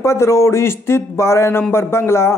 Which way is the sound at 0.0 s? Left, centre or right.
Left.